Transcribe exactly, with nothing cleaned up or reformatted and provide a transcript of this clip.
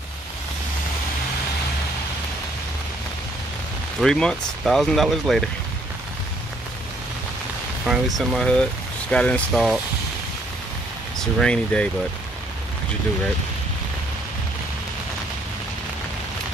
Three months, thousand dollars later. Finally sent my hood. Just got it installed. It's a rainy day, but what you do, right?